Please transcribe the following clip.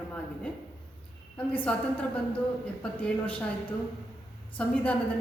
ಆಗಿದೆ. ನಮಗೆ ಸ್ವಾತಂತ್ರ್ಯ ಬಂದು 77 ವರ್ಷ ಆಯಿತು. ಸಂವಿಧಾನದಲ್ಲಿ.